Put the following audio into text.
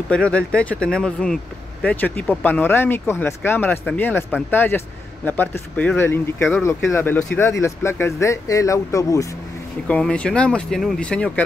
Superior del techo tenemos un techo tipo panorámico, las cámaras también, las pantallas, la parte superior del indicador lo que es la velocidad y las placas del autobús. Y como mencionamos, tiene un diseño.